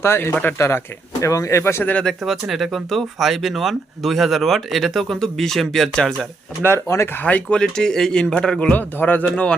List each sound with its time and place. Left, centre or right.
0.0 s speech: left
0.6 s speech: left
1.2 s speech: left
2.2 s speech: centre
6.8 s speech: left
7.2 s speech: left
7.5 s speech: centre
8.5 s speech: left
9.3 s speech: centre